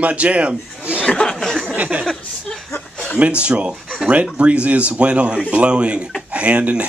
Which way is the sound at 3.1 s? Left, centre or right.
Right.